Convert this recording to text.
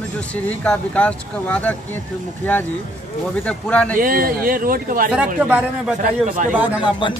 जो सीढ़ी का विकास का वादा किए थे मुखिया जी, वो अभी तक पूरा नहीं किए हैं। ये रोड के बारे में, सड़क के बारे में बताइए, उसके बाद हम।